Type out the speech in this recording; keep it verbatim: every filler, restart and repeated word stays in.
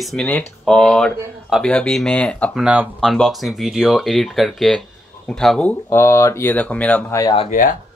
Minute और अभी अभी मैं अपना unboxing video edit करके उठा हूँ और ये देखो मेरा भाई आ गया।